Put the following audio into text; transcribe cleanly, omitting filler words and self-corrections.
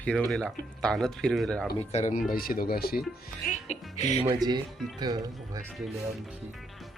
फिरवलेला, ताणत फिरवलेला आम्ही करण बाईशी दोघांशी. ती म्हणजे इथं बसलेली आमची.